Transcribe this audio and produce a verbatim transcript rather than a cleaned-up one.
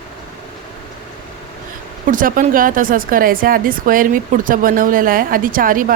पुढचा पण गळा तसाच करायचा आहे. आधी स्क्वेअर मी पुढचा बनवलेला आहे. आधी चारही.